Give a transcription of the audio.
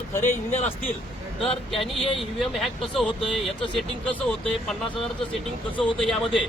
खरे इंजिनियर असतील तर त्यांनी हे ईव्हीएम हॅक कसं होतंय, याचं सेटिंग कसं होतंय, 50,000चं सेटिंग कसं होतंय यामध्ये.